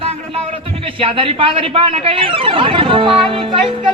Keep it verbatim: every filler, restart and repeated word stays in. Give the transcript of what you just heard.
लांगडं लावलं तुम्ही काही शेजारी पाजारी पाहा ना काही. अरे बाबा, आम्ही काहीच केलं.